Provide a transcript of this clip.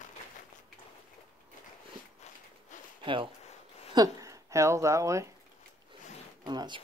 Hell. Hell that way. And that's